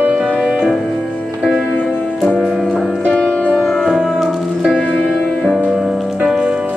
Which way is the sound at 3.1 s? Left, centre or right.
Left.